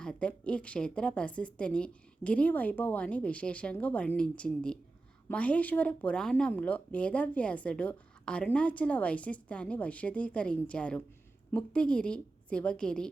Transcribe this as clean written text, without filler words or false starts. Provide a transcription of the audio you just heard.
మహత్యం ఈ క్షేత్ర ప్రశస్తిని, గిరి వైభవాన్ని విశేషంగా వర్ణించింది. మహేశ్వర పురాణంలో వేదవ్యాసుడు అరుణాచల వైశిష్ట్యాన్ని విశదీకరించారు. ముక్తిగిరి, శివగిరి,